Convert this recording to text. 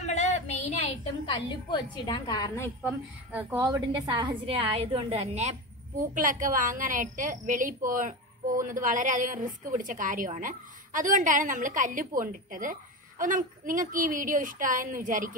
നമ്മൾ മെയിനായിട്ടും കല്ലുപ്പ് വെച്ചിടാൻ കാരണം ഇപ്പം കോവിഡിന്റെ സാഹചര്യം ആയതുകൊണ്ട് തന്നെ പൂക്കളൊക്കെ വാങ്ങാനായിട്ട് വെളിയിൽ പോകുന്നത് വളരെയധികം റിസ്ക് പിടിച്ച കാര്യമാണ്. അതുകൊണ്ടാണ് നമ്മൾ കല്ലുപ്പ് കൊണ്ടിട്ടത്. അപ്പോൾ നിങ്ങൾക്ക് ഈ വീഡിയോ ഇഷ്ടമായെന്ന് വിചാരിക്കുന്നു.